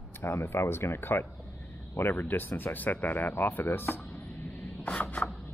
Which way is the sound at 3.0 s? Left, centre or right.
Left.